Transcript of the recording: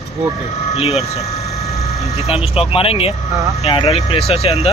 Liver से जितना भी स्ट्रोक मारेंगे, ये हाइड्रोलिक प्रेशर से अंदर।